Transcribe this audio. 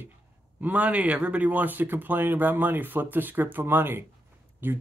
Money. Everybody wants to complain about money. Flip the script for money. You